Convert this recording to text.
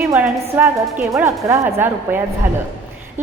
जेवण आणि स्वागत केवळ 11,000 रुपयात झालं.